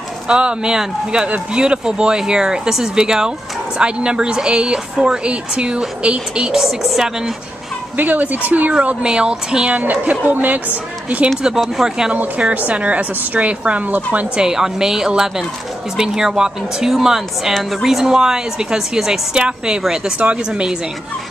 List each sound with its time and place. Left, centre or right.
0.3 s a woman's voice: right
8.0 s speech: right
8.7 s speech: centre
9.8 s speech: right
11.2 s speech: centre
12.1 s a woman's voice: right
14.3 s speech: centre